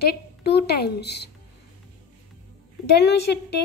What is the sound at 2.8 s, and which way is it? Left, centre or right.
Speech, left.